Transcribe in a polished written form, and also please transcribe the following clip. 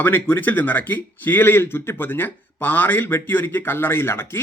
അവനെ കുരിശിൽ നിന്നിറക്കി ശീലയിൽ ചുറ്റിപ്പൊതിഞ്ഞ് പാറയിൽ വെട്ടിയൊരുക്കി കല്ലറയിൽ അടക്കി.